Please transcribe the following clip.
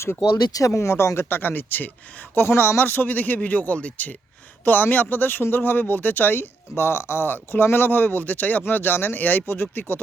Call দিচ্ছে এবং মোটা অঙ্কের টাকা নিচ্ছে, কখনো আমার ছবি দেখিয়ে ভিডিও কল দিচ্ছে। তো আমি আপনাদের সুন্দরভাবে বলতে চাই বা খোলামেলাভাবে বলতে চাই, আপনারা জানেন এআই প্রযুক্তি কত।